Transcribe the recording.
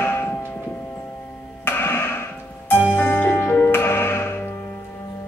(no speech)